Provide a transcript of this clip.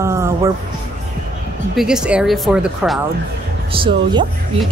Where biggest area for the crowd. So yep, you